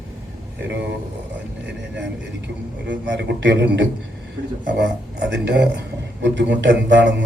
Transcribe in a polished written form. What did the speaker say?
എനിക്കും ഒരു 4 കുട്ടികളുണ്ട്. അപ്പം അതിന്റെ ബുദ്ധിമുട്ട് എന്താണെന്ന്.